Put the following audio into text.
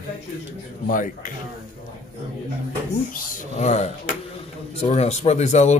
Mike. Oops. All right. So we're going to spread these out a little.